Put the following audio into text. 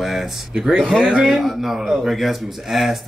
Ass. The Great Gatsby? No, The Great Gatsby was ass.